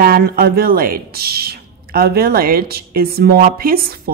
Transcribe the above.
Than a village. A village is more peaceful.